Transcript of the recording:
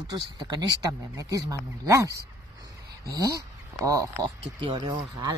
Ούτως το κάνεις τα μεμέ της μανούλας. Όχ, όχ, και τι ωραίο γάλα.